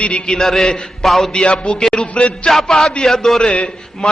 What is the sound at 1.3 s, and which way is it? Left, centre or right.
Music, left.